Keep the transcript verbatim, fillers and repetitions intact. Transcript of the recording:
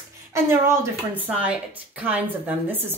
And they're all different size kinds of them. This is